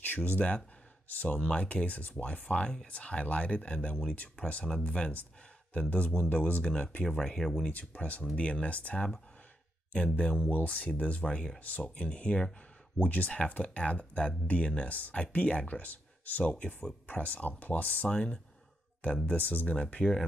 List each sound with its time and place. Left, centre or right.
0.0 s speech: left; by 7.5 s centre
7.9 s speech: left
10.1 s speech: left
19.7 s speech: left